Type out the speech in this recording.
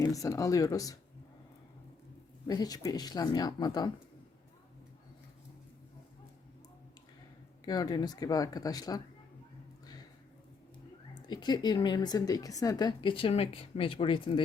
İlmeğimizden alıyoruz ve hiçbir işlem yapmadan gördüğünüz gibi arkadaşlar iki ilmeğimizin de ikisine de geçirmek mecburiyetindeyiz.